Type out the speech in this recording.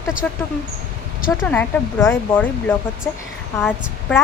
একটা ছোট্ট, ছোট না, একটা বড়ই ব্লগ হচ্ছে। আজ প্রায়।